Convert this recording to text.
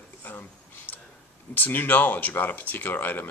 Some new knowledge about a particular item.